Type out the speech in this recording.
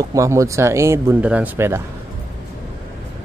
Mahmud Said, Bundaran Sepeda.